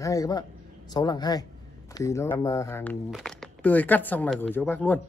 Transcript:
Hai các bác, 6 lạng 2 thì nó làm hàng tươi cắt xong là gửi cho bác luôn.